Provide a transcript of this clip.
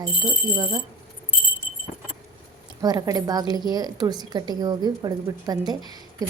ಆಯಿತು. ಇವಾಗ ಹೊರಗಡೆ ಬಾಗಿಲಿಗೆ ತುಳಸಿ ಕಟ್ಟೆಗೆ ಹೋಗಿ ಬಡಗ್ಬಿಟ್ಟು ಬಂದೆ.